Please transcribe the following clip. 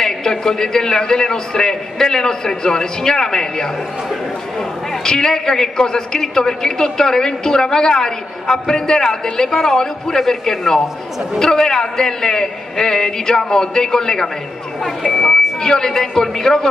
Ecco, delle nostre zone. Signora Amelia, ci legga che cosa ha scritto, perché il dottore Ventura magari apprenderà delle parole oppure, perché no, troverà diciamo, dei collegamenti. Io le tengo il microfono.